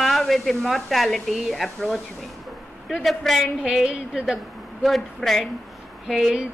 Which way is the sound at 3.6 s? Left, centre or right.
Centre.